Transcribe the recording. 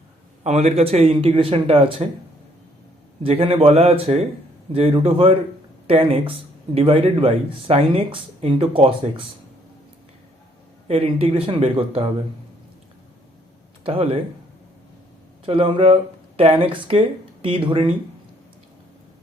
আমাদের কাছে এই ইন্টিগ্রেশনটা আছে, যেখানে বলা আছে যে root over tan x divided by sine x into cos x এর ইন্টিগ্রেশন বের করতে হবে। তাহলে চলো আমরা ট্যান এক্সকে টি ধরে নিই।